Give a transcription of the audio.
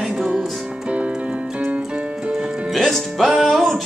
Angles. Missed by.